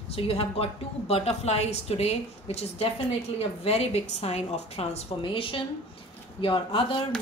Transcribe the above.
So you have got two butterflies today, which is definitely a very big sign of transformation. Your other